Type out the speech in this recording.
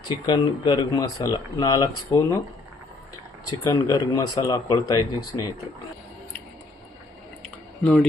Chicken Garg masala 4 spoon chicken Garg masala ಹಾಕ್ಕೊಳ್ತಾ ಇದ್ದೀನಿ ಸ್ನೇಹಿತರೆ. ನೋಡಿ.